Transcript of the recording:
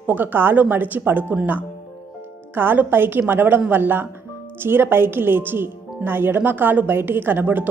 ఒక కాలు మడిచి పడుకున్నా. కాలు పైకి మడవడం వల్ల చీర పైకి లేచి నా ఎడమ కాలు బయటికి కనబడుతోంది.